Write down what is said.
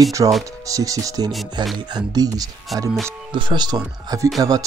He dropped 616 in LA, and these are the messages. The first one, have you ever